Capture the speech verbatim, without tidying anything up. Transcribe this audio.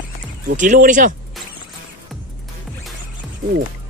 Dua kilo ni Syah. Uh.